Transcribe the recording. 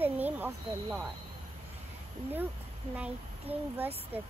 The name of the Lord. Luke 19 verse